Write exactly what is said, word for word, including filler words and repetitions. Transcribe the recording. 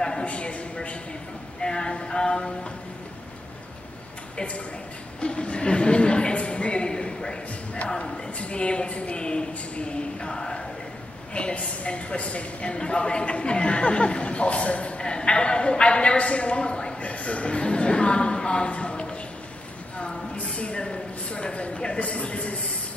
Who she is and where she came from. And um, it's great. It's really, really great um, to be able to be to be uh, heinous and twisted and loving and compulsive. And I don't know who, I've never seen a woman like this on, on television. Um, you see them sort of in, you know, this is this is.